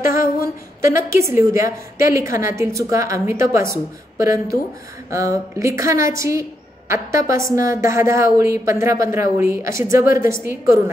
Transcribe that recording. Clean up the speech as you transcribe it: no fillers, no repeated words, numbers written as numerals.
स्वतःहून तर नक्कीच लिहू द्या, त्या लिखाणातील चुका आम्ही तपासू, परंतु लिखाणाची आत्तापासनं 10-10 ओळी, 15-15 ओळी अशी जबरदस्ती करू नका.